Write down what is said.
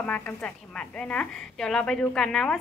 มากำจัดเห็บหมัดด้วยนะ เดี๋ยวเราไปดูกันนะว่า